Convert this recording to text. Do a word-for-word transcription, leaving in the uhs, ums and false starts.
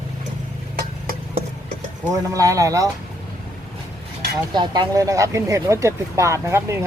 โอ้ยน้ำลายไหลแล้ว อ่าจ่ายตังค์เลยนะครับเห็นเห็นว่าเจ็ดสิบบาทนะครับนี่.